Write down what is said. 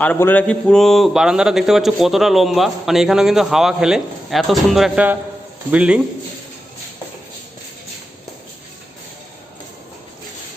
আর বলে রাখি, পুরো বারান্দাটা দেখতে পাচ্ছ কতটা লম্বা, মানে এখানেও কিন্তু হাওয়া খেলে, এত সুন্দর একটা বিল্ডিং।